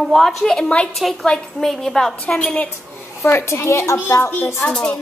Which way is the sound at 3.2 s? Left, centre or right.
Left.